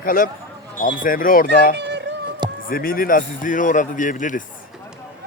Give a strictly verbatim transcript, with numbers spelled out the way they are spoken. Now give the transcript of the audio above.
Bakalım. Hamza Emre orada. Zeminin azizliğine uğradı diyebiliriz.